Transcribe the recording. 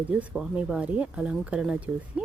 స్వామివారి అలంకరణ చూసి.